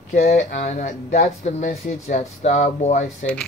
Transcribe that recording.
Okay, and that's the message that Starboy sent.